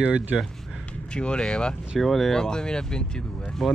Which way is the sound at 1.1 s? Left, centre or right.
Centre.